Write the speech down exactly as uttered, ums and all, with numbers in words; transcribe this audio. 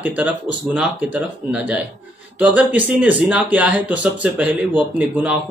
की तरफ, उस गुनाह की तरफ न जाए। तो अगर किसी ने ज़िना किया है तो सबसे पहले वो अपने गुनाहों।